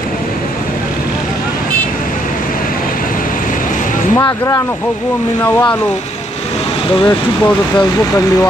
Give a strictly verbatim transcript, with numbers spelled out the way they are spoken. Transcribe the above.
زما ګرانو خوږو مینوالو، د یوټیوب او د فیسبوک انډیوالو.